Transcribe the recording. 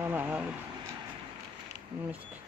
أنا عاود المسك.